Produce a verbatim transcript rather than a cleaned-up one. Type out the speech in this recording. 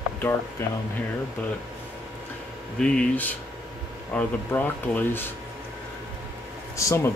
Dark down here, but these are the broccolis. Some of